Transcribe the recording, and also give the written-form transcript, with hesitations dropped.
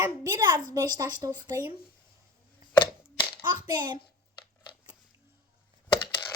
Ben biraz Beşiktaş'ta ustayım. Ah be.